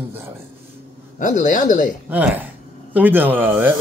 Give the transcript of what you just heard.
Andale, andale. All right. So we done with all that.